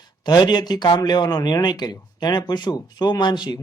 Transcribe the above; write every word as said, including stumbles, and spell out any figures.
ધૈર્યથી કામ લેવાનો નિર્ણય કર્યો. તેણે પૂછ્યું, શું માનસી?